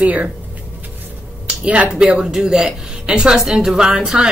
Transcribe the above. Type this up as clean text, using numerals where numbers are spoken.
You have to be able to do that and trust in divine timing.